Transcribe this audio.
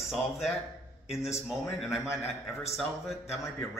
Solve that in this moment, and I might not ever solve it. That might be a